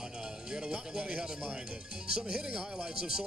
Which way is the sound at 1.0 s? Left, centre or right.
Right.